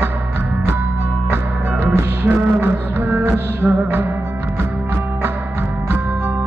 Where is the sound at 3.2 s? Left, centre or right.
Right.